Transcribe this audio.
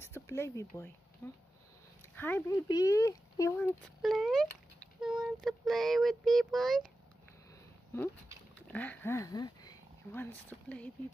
To play, B-boy. Hmm? Hi, baby. You want to play? You want to play with B-boy? Hmm? He wants to play, B.